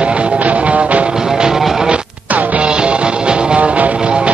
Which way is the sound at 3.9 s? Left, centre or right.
Right.